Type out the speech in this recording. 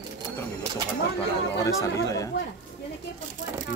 4 minutos falta para la hora de salida ya. Tiene que ir por fuera.